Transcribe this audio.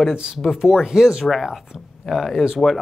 But it's before his wrath is what